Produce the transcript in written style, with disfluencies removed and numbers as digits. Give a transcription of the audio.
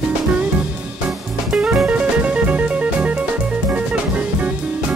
(no speech)